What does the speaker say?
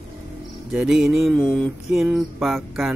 Jadi ini mungkin pakan.